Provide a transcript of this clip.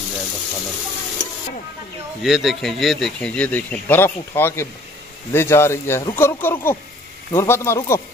जाएगा सालन। ये देखें, ये देखें, ये देखें, बर्फ उठा के ले जा रही है। रुको रुको रुको नूर फातिमा रुको।